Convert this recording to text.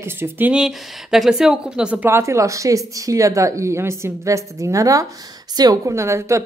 Neki su jeftiniji. Dakle, sve ukupno sam platila 6000 i, ja mislim, 200 dinara. Sve ukupno, dakle, to je.